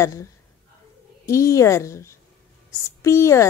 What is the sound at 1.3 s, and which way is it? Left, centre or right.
Owl, centre.